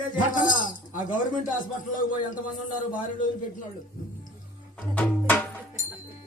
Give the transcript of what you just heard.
ఆ గవర్నమెంట్ హాస్పిటల్లో పోయి ఎంతమంది ఉన్నారు భార్యలు వదిలిపెట్టిన వాళ్ళు.